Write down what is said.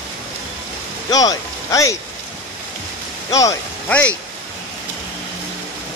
よい、はい。よい、はい。